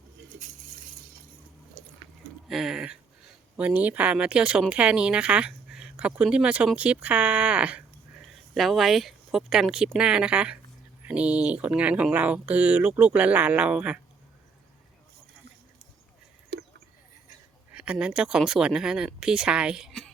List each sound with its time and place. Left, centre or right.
2.5 s speech: centre
8.2 s speech: centre
17.7 s speech: centre